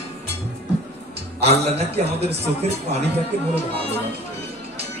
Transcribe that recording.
আল্লাহ নাকি আমাদের চোখের পানিটাকে বড় ভালোবাসে।